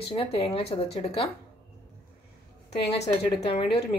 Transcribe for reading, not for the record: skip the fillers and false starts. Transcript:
തേങ്ങ ചതച്ചെടുക്കാം. തേങ്ങ ചതച്ചെടുക്കാൻ വേണ്ടി ഒരു